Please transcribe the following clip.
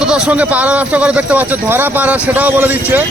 তার সঙ্গে পায়রা ব্যবসা করে দেখতে পাচ্ছ, ধরা পায়রা সেটাও বলে দিচ্ছে।